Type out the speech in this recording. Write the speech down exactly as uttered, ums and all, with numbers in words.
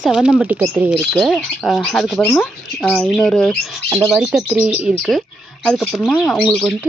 செவந்தம்பட்டி கத்திரி இருக்குது. அதுக்கப்புறமா இன்னொரு அந்த வரி கத்திரி இருக்குது. அதுக்கப்புறமா உங்களுக்கு வந்துட்டு.